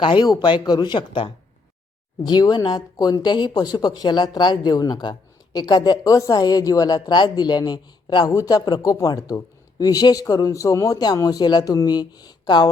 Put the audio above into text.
काही उपाय करू शकता. जीवनात कोणत्याही पशुपक्ष्याला त्रास देऊ नका. एखाद्या असहाय्य जीवाला त्रास दिल्याने राहूचा प्रकोप वाढतो. विशेष करून सोमवती अमावस्येला तुम्ही.